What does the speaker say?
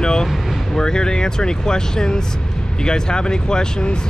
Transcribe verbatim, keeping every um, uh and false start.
You know, we're here to answer any questions. If you guys have any questions,